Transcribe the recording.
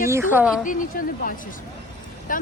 Їхала. І ти нічого не бачиш.